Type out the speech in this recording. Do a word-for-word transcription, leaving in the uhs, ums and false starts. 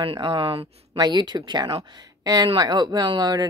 um, my YouTube channel. And my oatmeal loaded.